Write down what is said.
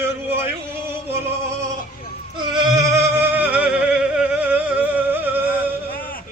આયું બોલો.